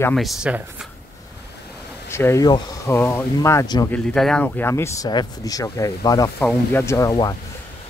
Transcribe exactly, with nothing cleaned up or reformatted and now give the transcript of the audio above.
Ama il surf. Cioè io uh, immagino che l'italiano che ama il surf dice: ok, vado a fare un viaggio ad Hawaii.